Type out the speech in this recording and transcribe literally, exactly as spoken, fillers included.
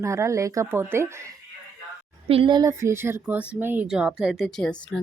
లేకపోతే పిల్లల ఫ్యూచర్ కోసమే ఈ జాబ్స్ అయితే చేస్తున్నాం.